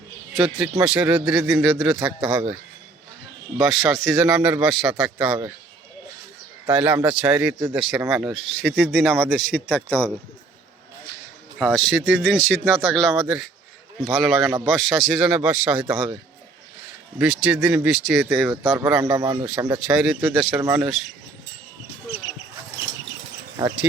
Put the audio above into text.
চৈত্রিক মাসে রৌদ্রের দিন রৌদ্র থাকতে হবে, বর্ষার সিজন আপনার বর্ষা থাকতে হবে। তাইলে আমরা ছয় ঋতু দেশের মানুষ। শীতের দিন আমাদের শীত থাকতে হবে। হ্যাঁ, শীতের দিন শীত না থাকলে আমাদের ভালো লাগে না। বর্ষা সিজনে বর্ষা হইতে হবে, বৃষ্টির দিন বৃষ্টি হইতে হবে। তারপর আমরা মানুষ, আমরা ছয় ঋতু দেশের মানুষ। হ্যাঁ, ঠিক।